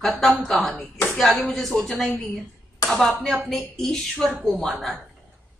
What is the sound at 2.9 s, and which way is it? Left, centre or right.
Speech, centre.